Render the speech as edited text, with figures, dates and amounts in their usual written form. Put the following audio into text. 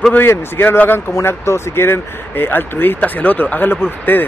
Propio bien, ni siquiera lo hagan como un acto, si quieren, altruista hacia el otro, háganlo por ustedes.